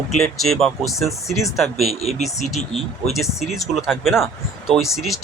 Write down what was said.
Booklet যে বা question series থাকবে ABCDE, ওই যে সিরিজগুলো থাকবে না, তো ওই সিরিজটি।